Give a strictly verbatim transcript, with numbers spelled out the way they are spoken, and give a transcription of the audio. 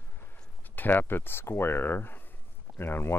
Tap it square, and